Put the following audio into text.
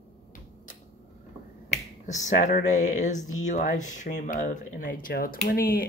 Saturday is the live stream of NHL 20.